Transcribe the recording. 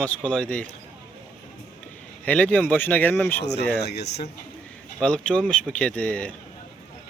Kolay değil. Hele diyorum boşuna gelmemiş bu buraya. Az yakına gelsin. Balıkçı olmuş bu kedi.